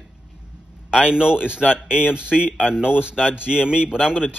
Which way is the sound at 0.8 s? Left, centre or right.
Right.